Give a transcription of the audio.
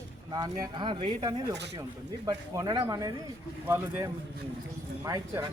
నాణ్య rate అనేది ఒకటి ఉంటుంది. బట్ కొనడం అనేది వాళ్ళు మాయిశ్చర్.